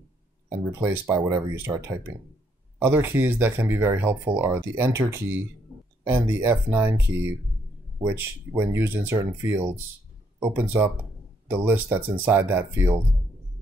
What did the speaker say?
and replaced by whatever you start typing. Other keys that can be very helpful are the Enter key and the F9 key, which, when used in certain fields, opens up the list that's inside that field.